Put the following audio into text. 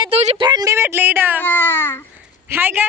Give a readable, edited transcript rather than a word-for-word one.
तुझी फॅन बी भेटले इडं. हाय का?